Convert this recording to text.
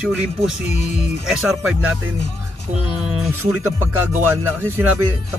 Si Olympus, si SR5 natin, kung sulit ang pagkagawa nila. Kasi sinabi sa